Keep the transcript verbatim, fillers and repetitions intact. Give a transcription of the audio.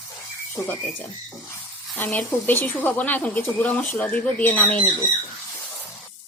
শুকাতে চান। আমি আর খুব বেশি শুকাবো না, এখন কিছু গুঁড়ো মশলা দিব, দিয়ে নামিয়ে নিব।